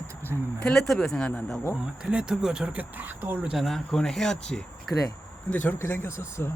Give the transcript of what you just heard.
생각나. 텔레토비가 생각난다고? 텔레토비가 저렇게 딱 떠오르잖아. 그거는 헤었지. 그래. 근데 저렇게 생겼었어.